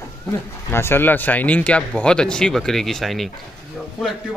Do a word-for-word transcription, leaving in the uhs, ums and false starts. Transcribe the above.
माशाल्लाह, शाइनिंग क्या बहुत अच्छी बकरे की shining. Full active.